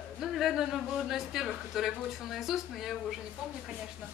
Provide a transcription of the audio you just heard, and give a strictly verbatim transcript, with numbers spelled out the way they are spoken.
Ну, наверное, оно было одно из первых, которое я выучила наизусть, но я его уже не помню, конечно.